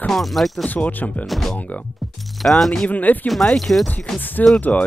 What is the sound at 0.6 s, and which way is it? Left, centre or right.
Speech, left.